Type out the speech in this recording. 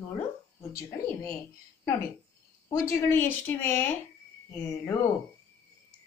7 ಉಜ್ಜಿಗಳು ಇವೆ. ನೋಡಿ, ಉಜ್ಜಿಗಳು ಎಷ್ಟಿವೆ? 7.